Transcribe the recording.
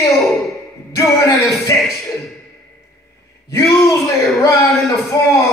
During an infection, usually run in the form